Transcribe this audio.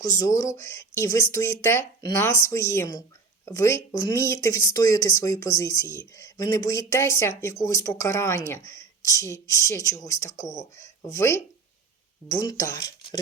Зору, і ви стоїте на своєму. Ви вмієте відстоювати свої позиції. Ви не боїтеся якогось покарання чи ще чогось такого. Ви бунтар.